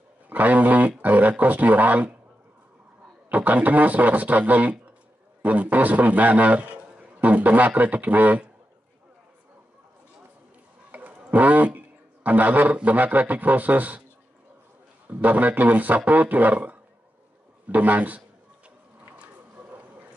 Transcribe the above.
Kindly, I request you all to continue your struggle in peaceful manner, in democratic way. We and other democratic forces definitely will support your demands.